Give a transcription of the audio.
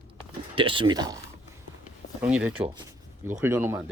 됐습니다. 정리됐죠? 이거 흘려놓으면 안 돼.